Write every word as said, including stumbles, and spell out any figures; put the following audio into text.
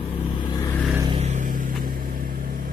(no speech)